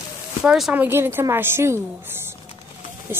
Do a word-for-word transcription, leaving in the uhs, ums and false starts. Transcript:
First, I'm gonna get into my shoes. The